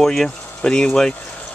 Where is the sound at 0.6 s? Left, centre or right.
Centre.